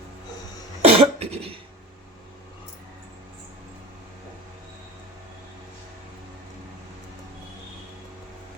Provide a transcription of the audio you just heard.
(no speech)